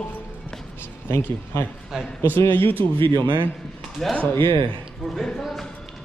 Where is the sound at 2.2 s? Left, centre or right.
Left.